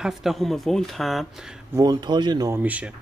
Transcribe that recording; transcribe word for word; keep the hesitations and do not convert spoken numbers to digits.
هفت دهم ولت هم ولتاژ نامیشه.